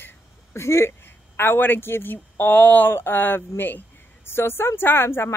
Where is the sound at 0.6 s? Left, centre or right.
Left.